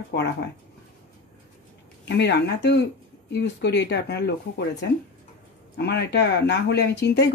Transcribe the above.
করা হয়। আমি রান্নাতেও ইউজ করি, এটা আপনারা লক্ষ্য করেছেন। আমার এটা না হলে আমি চিন্তাই।